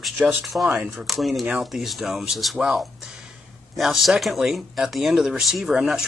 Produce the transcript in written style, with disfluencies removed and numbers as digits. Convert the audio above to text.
Just fine for cleaning out these domes as well. Now secondly, at the end of the receiver, I'm not sure